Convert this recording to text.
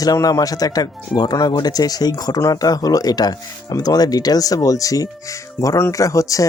ছিলাম না আমার সাথে একটা ঘটনা ঘটেছে, সেই ঘটনাটা হলো এটা। আমি তোমাদের ডিটেলসে বলছি। ঘটনাটা হচ্ছে,